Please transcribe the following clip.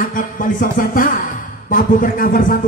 Angkat kembali Sang Santa mampu tercover satu.